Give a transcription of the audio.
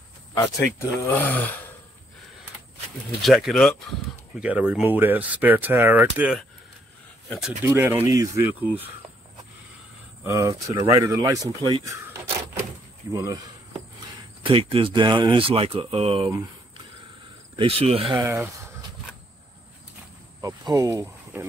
I take the jacket up. We got to remove that spare tire right there. And to do that on these vehicles, to the right of the license plate, you want to take this down, and it's like a they should have a pole and